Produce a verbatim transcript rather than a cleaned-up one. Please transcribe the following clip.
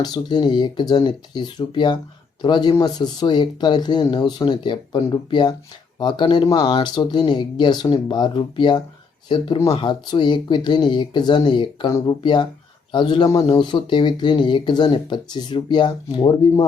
આઠસોથી લઈને એક હજાર ને ત્રીસ રૂપિયા, ધોરાજીમાં છસો એકતાલીસ લઈને નવસો ને ત્રેપન રૂપિયા, વાંકાનેરમાં આઠસોથી લઈને અગિયારસો ને બાર રૂપિયા, જેતપુરમાં સાતસો એકવીસ લઈને એક હજાર ને એકાણું રૂપિયા, રાજુલામાં નવસો ત્રેવીસ લઈને એક હજાર ને પચીસ રૂપિયા, મોરબીમાં.